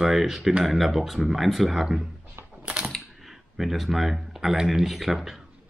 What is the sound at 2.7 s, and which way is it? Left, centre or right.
Typing, right.